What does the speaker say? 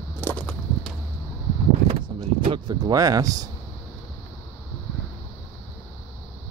Somebody took the glass.